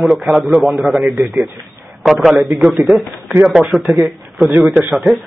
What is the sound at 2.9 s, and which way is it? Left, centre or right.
Speech, right.